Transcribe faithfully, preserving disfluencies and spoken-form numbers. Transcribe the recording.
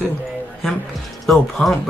Him, Lil Pump.